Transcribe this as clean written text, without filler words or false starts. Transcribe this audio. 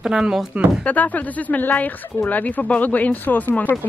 På den måten. Dette her føltes ut som en leirskole. Vi får bare gå inn så og så mange folk om.